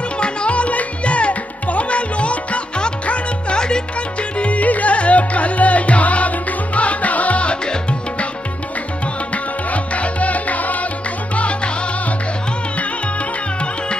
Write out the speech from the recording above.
मना लईए, भावें लोक आखन भैड़ी कंजरी ऐ। पैह्ले यार नूं मना जे तूं रब नूं मनाना, पैह्ले यार नूं मना जे।